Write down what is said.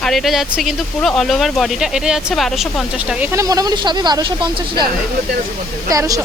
আর এটা যাচ্ছে কিন্তু পুরো অল ওভার বডিটা, এটা যাচ্ছে 1250 টাকা। এখানে মোটামুটি সবই 1250 টাকা। 1300।